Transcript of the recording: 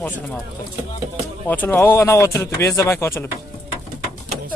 Ochilmabdi. Ochilma, o ana ochilibdi, benzobak ochilibdi.